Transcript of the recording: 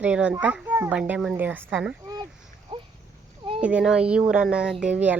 ಇರುವಂಥ ಬಂಡೆಮ್ಮನ ದೇವಸ್ಥಾನ. ಇದೇನೋ ಈ ಊರನ ದೇವಿ ಅಲ್ಲ.